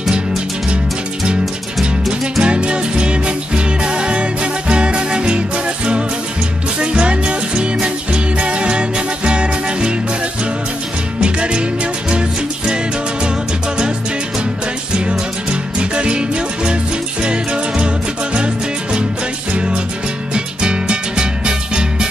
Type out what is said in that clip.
Tus engaños y mentiras ya mataron a mi corazón. Tus engaños y mentiras ya mataron a mi corazón. Mi cariño fue sincero, tú pagaste con traición. Mi cariño fue sincero, tú pagaste con traición.